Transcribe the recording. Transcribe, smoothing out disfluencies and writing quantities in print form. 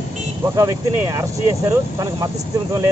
ఒక వ్యక్తిని అరెస్ట్ చేశారు. తనకు మతస్థిమితం లేదు.